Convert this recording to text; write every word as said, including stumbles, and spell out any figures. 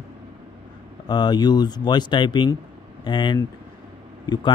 uh, use voice typing and you can't.